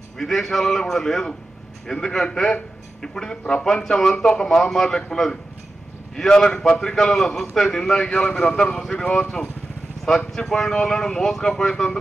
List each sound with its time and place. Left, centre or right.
0.2 s a man's voice: centre